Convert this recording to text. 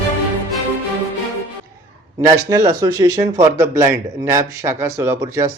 National Association for the Blind NAB शाखा सोलापूरच्या.